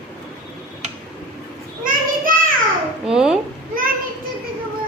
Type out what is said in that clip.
হুম।